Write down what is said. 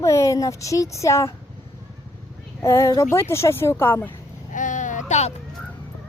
Навчіться робити щось руками. Так.